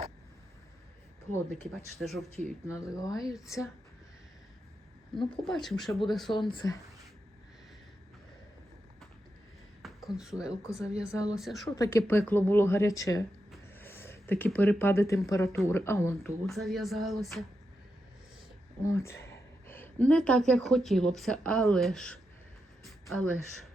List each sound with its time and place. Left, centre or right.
1.3 s speech: centre
2.6 s speech: centre
5.1 s speech: centre
6.3 s speech: centre
9.8 s speech: centre
10.6 s speech: centre
11.3 s speech: centre
11.7 s speech: centre
18.9 s speech: centre
22.9 s a sound: centre